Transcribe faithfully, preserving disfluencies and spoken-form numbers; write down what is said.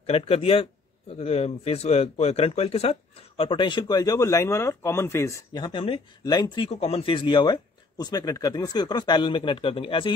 Connect कर दिया phase current coil के साथ, और पोटेंशियल कॉइल जो है वो लाइन वन और कॉमन फेज, यहाँ पे हमने लाइन थ्री को कॉमन फेज लिया हुआ है, उसमें कनेक्ट कर देंगे, उसके अक्रॉस पैरेलल में कनेक्ट कर देंगे। ऐसे ही।